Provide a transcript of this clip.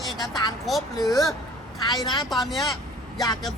เอกสารครบหรือใครนะตอนเนี้ยอยากจะ